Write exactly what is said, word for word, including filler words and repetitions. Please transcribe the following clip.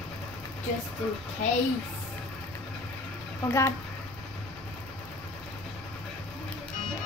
Just in case. Oh god.